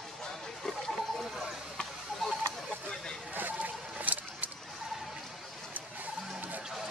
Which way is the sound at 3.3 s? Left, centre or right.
Right.